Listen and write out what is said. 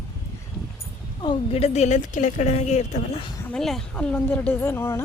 ಅವು ಗಿಡದ ಎಲೆ ಕೆಳ ಕಡೆಯಾಗೆ ಇರ್ತಾವಲ್ಲ. ಆಮೇಲೆ ಅಲ್ಲೊಂದೆರಡು ಇದೆ, ನೋಡೋಣ.